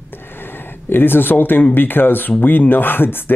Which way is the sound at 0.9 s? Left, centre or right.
Left.